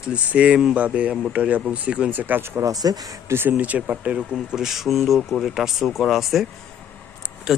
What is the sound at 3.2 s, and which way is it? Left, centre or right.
Speech, right.